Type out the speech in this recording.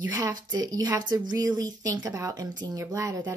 You have to really think about emptying your bladder. That